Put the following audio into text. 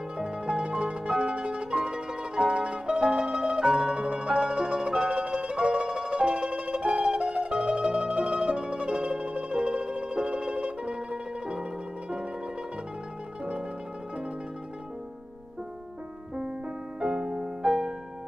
(no speech)